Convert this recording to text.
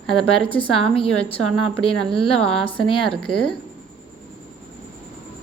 அதை பறித்து சாமிக்கு வச்சோன்னா அப்படியே நல்ல வாசனையாக இருக்குது.